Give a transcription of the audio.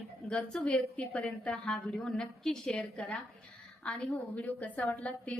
गरजू व्यक्तीपर्यंत हा व्हिडिओ नक्की शेअर करा. आणि हो, व्हिडिओ कसा वाटला ते.